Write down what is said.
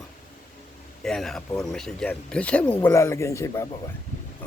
Yan, nakaporma siya dyan. Pero siya mo malalagyan sa ibabaw ah.